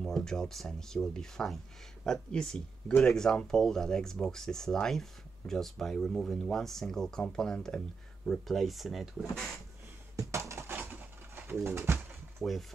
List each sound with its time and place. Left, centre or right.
0.0 s speech: centre
10.1 s a sound: right
10.9 s pigeon: right
11.6 s bird: right
12.4 s speech: centre